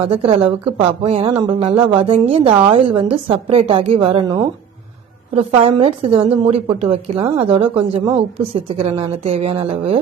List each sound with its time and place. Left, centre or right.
0.0 s a woman's voice: right